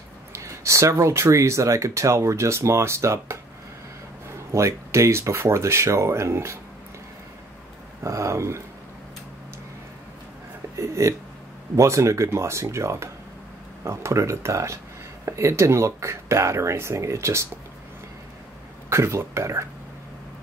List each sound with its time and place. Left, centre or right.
0.3 s speech: right
4.5 s speech: right
8.0 s speech: right
10.8 s a sound: right
11.7 s speech: right
18.9 s speech: right